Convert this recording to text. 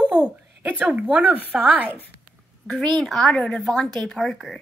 Oh, it's a 1 of 5. Green auto, DeVante Parker.